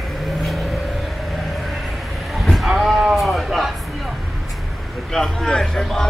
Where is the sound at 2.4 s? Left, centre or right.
Centre.